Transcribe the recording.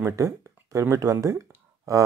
Permit வந்து.